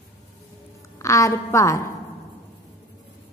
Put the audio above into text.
આરપાર.